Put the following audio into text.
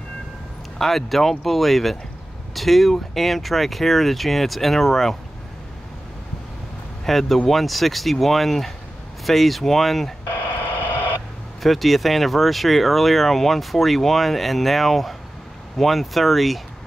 I don't believe it. Two Amtrak Heritage units in a row. Had the 161 Phase 1 50th anniversary earlier on 141, and now 130.